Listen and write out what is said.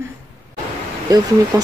Eu vim me